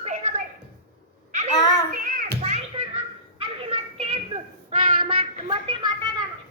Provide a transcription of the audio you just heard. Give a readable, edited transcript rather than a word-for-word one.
ಬೇಗ ಬರ್ರಿ. ಆಮೇಲೆ ಮತ್ತೆ ಬಾಯ್ ಕಣೋ. ಆಮೇಲೆ ಮತ್ತೆ ಮಾತಾಡೋಣ.